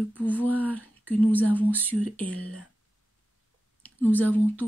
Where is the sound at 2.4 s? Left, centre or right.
Right.